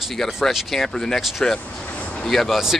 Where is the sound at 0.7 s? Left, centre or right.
Centre.